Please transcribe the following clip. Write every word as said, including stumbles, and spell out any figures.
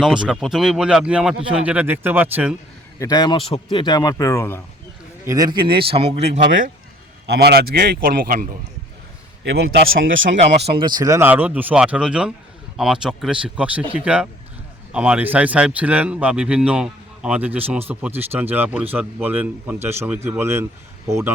নমস্কার। প্রথমেই বলি, আপনি আমার পিছনে যেটা দেখতে পাচ্ছেন, এটাই আমার শক্তি, এটাই আমার প্রেরণা। এদেরকে নিয়ে সামগ্রিকভাবে আমার আজকে এই কর্মকাণ্ড, এবং তার সঙ্গে সঙ্গে আমার সঙ্গে ছিলেন আরও দুশো আঠেরো জন আমার চক্রের শিক্ষক শিক্ষিকা, আমার এসআই সাহেব ছিলেন, বা বিভিন্ন আমাদের যে সমস্ত প্রতিষ্ঠান, জেলা পরিষদ বলেন, পঞ্চায়েত সমিতি বলেন, পৌর।